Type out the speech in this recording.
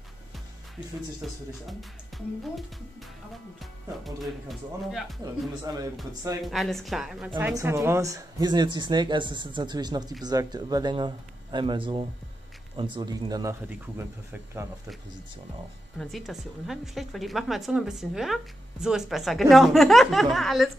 Wie fühlt sich das für dich an? Ungewohnt, aber gut. Ja, und reden kannst du auch noch. Ja. Ja, dann können wir es einmal eben kurz zeigen. Alles klar, einmal zeigen. Einmal Zunge raus. Hier sind jetzt die Snake Eyes, das ist jetzt natürlich noch die besagte Überlänge. Einmal so und so liegen dann nachher die Kugeln perfekt plan auf der Position auf. Man sieht das hier unheimlich schlecht, weil die, mach mal Zunge ein bisschen höher. So ist besser, genau. Ja, super. Alles